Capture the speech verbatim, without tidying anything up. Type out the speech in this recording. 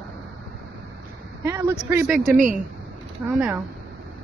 Yeah, it looks pretty big to me. I don't know.